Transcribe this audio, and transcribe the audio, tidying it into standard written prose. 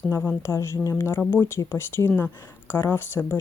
Навантаженням на роботі і постійно карав себе.